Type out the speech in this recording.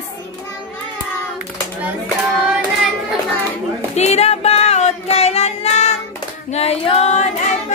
Tinabaot kailan lang, ngayon ay.